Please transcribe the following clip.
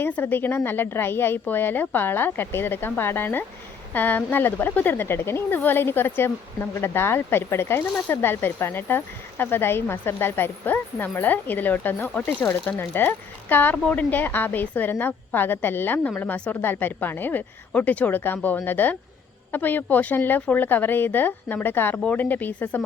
ശ്രദ്ധിക്കണം, നല്ല ഡ്രൈ ആയി പോയാൽ പാള കട്ട് ചെയ്തെടുക്കാൻ പാടാണ്. നല്ലതുപോലെ കുതിർന്നിട്ടെടുക്കണം. ഇതുപോലെ ഇനി കുറച്ച് നമ്മുടെ ദാൽ പരിപ്പെടുക്കാം. ഇത് മസൂർ ദാൽ പരിപ്പാണ് കേട്ടോ. അപ്പോൾ അതായി മസൂർ ദാൽ പരിപ്പ് നമ്മൾ ഇതിലോട്ടൊന്ന് ഒട്ടിച്ചു കൊടുക്കുന്നുണ്ട്. കാർഡ്ബോർഡിന്റെ ആ ബേസ് വരുന്ന ഭാഗത്തെല്ലാം നമ്മൾ മസൂർ ദാൽ പരിപ്പാണ് ഒട്ടിച്ചു കൊടുക്കാൻ പോകുന്നത്. അപ്പോൾ ഈ പോർഷനിൽ ഫുൾ കവർ ചെയ്ത് നമ്മുടെ കാർഡ്ബോർഡിന്റെ പീസസ്.